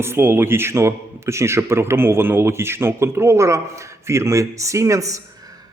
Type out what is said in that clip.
Логічного, точніше, програмованого логічного контролера фірми Siemens.